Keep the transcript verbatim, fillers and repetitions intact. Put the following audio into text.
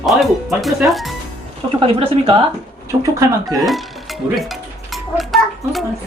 아이고, 많이 뿌렸어요? 촉촉하게 뿌렸습니까? 촉촉할 만큼 물을. 어, 알았어요.